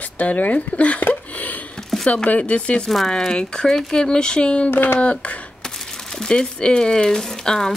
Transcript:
Stuttering. So, but this is my Cricut machine book. This is